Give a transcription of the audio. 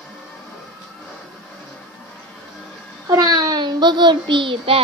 Hold on, we're gonna be back.